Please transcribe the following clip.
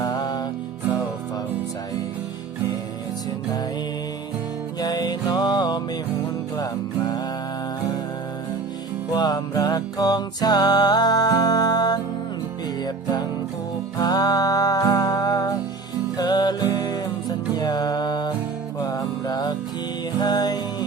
เฝ้าเฝ้าใจ เหตุไฉน ใยน้อไม่หวนกลับมา ความรักของฉันเปรียบดังภูผา เธอลืมสัญญา ความรักที่ให้